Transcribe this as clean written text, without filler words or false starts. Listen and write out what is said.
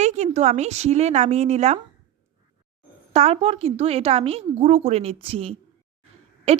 কিন্তু আমি শিলে নামিয়ে নিলাম। তারপর কিন্তু এটা আমি গুঁড়ো করে নিচ্ছি।